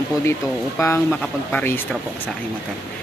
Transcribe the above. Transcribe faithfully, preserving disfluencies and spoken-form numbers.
Po dito upang makapagparehistro po sa aking motor.